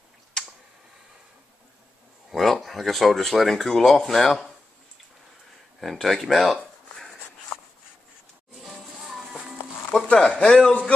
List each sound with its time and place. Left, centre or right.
2.3 s speech: centre
5.8 s speech: centre
8.6 s music: centre
9.8 s speech: left
10.1 s speech: centre